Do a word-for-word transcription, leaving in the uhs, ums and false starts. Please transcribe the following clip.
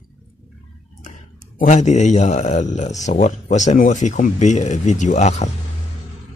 وهذه هي الصور، وسنوافيكم بفيديو آخر.